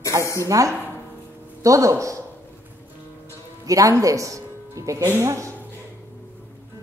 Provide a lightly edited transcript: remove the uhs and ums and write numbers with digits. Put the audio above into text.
Al final, todos, grandes y pequeños,